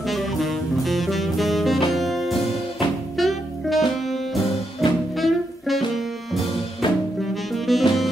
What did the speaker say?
(no speech)